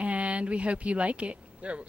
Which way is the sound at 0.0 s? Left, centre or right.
Right.